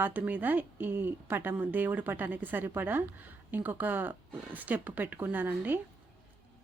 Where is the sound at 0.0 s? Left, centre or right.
Right.